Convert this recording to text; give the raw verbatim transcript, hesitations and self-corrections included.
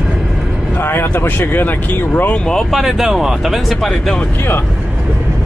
Aí nós estamos chegando aqui em Rome, ó o paredão, ó. Tá vendo esse paredão aqui, ó?